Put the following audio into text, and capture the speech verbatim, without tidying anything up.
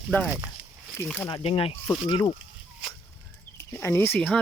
ได้ กิ่งขนาดยังไง ฝึกมีลูก อันนี้สี่ห้า